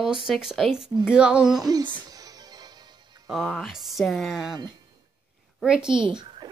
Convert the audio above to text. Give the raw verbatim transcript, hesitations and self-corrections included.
Level six Ice Golems. Awesome. Ricky.